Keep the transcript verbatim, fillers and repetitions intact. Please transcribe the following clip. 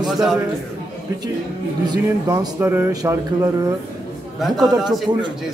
Yılmaz abi biliyor. Peki dizinin dansları, şarkıları bu kadar Ben daha dans çok konuş. etmiyorum.